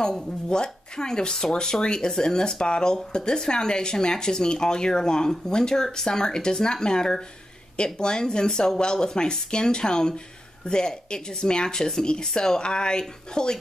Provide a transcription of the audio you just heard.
What kind of sorcery is in this bottle, but this foundation matches me all year long. Winter, summer, it does not matter. It blends in so well with my skin tone that it just matches me. So I holy